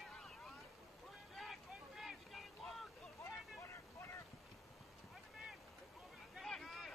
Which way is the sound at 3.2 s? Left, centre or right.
Left.